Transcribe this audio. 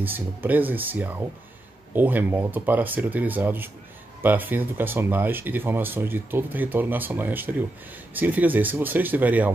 Ensino presencial ou remoto para ser utilizados para fins educacionais e de formações de todo o território nacional e exterior. Significa dizer, se vocês tiverem aula